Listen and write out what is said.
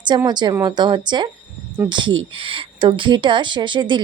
চামচের মতো হচ্ছে ঘি। তো ঘিটা শেষে দিলে।